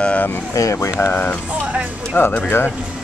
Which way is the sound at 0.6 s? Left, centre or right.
Left.